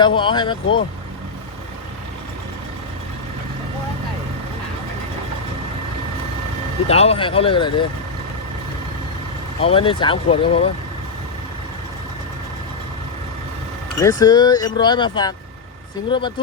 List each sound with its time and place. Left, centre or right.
0.0 s speech: centre
6.8 s speech: centre
9.6 s speech: centre
14.0 s speech: centre